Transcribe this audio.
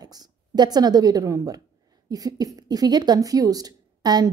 That's another way to remember. If you get confused and